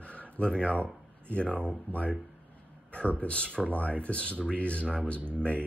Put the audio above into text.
Living out, you know, my purpose for life. This is the reason I was made.